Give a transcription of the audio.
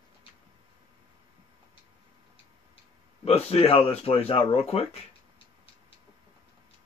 Let's see how this plays out real quick.